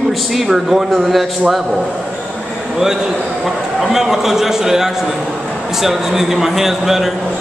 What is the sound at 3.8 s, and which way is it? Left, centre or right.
A man's voice, centre.